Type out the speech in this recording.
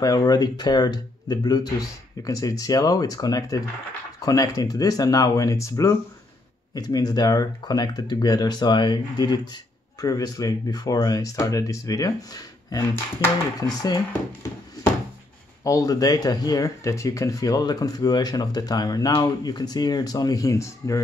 I already paired the Bluetooth. You can see it's yellow, it's connecting to this, and now when it's blue, it means they are connected together. So I did it previously before I started this video. And here you can see all the data here that you can fill, all the configuration of the timer. Now you can see here it's only hints. There